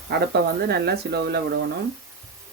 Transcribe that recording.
அடுப்பை வந்து நல்லா ஸ்லோவில் விடணும்.